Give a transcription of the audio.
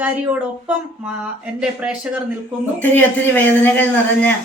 ോടൊപ്പം എന്റെ പ്രേക്ഷകർ നിൽക്കുന്നു. ഒത്തിരി ഒത്തിരി വേദനകൾ നിറഞ്ഞ.